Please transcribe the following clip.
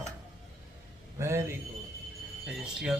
Very good. Registry.